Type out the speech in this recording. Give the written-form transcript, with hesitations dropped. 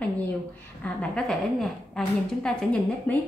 Là nhiều. Bạn có thể nè, nhìn chúng ta sẽ nhìn nếp mí.